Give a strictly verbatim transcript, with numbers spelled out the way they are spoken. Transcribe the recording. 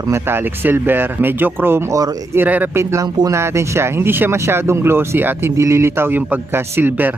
Metallic silver, medyo chrome, or ire-repaint lang po natin siya. Hindi siya masyadong glossy at hindi lilitaw yung pagka-silver.